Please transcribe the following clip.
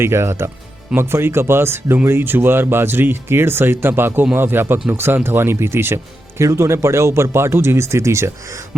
ગયા હતા. મગફળી, કપાસ, ડુંગળી, જુવાર, બાજરી, કેળ સહિતના પાકોમાં વ્યાપક નુકસાન થવાની ભીતિ છે. ખેડૂતોને પડ્યા ઉપર પાટું જેવી સ્થિતિ છે.